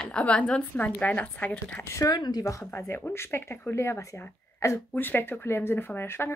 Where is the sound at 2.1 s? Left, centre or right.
Left.